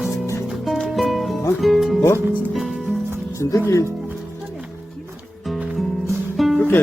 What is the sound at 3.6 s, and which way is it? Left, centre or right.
Speech, left.